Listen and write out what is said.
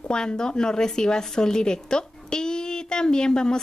cuando no reciba sol directo. Y también vamos